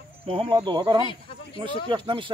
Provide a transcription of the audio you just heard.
Mohom la doha gorhom. Ngui se kios nami.